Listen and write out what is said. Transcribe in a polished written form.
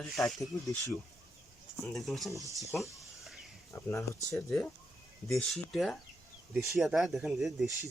Tight থাকবে দেশীয়, দেখতে পাচ্ছেন এটা চিকন। আপনার হচ্ছে যে দেশিটা, দেশি আদা দেখেন যে দেশি।